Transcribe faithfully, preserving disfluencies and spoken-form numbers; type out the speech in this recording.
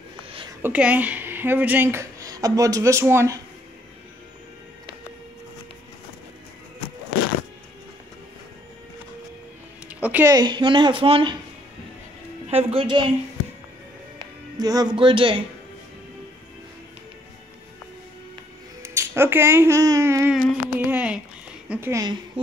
Okay, everything about this one. Okay, you wanna have fun? Have a good day. You have a great day. Okay. Yeah. Okay.